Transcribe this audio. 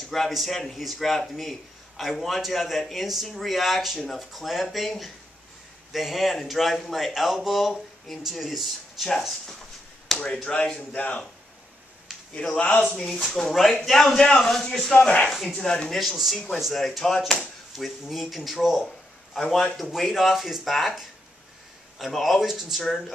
To grab his head and he's grabbed me. I want to have that instant reaction of clamping the hand and driving my elbow into his chest where it drives him down. It allows me to go right down, down onto your stomach into that initial sequence that I taught you with knee control. I want the weight off his back. I'm always concerned.